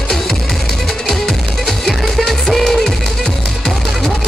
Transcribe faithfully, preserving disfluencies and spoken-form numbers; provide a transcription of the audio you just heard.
Gel taksi. Hopa, hopa.